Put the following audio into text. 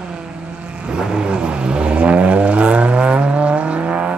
(no speech)